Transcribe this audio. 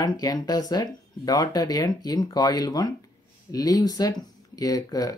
Enters at dotted end in coil 1, leaves at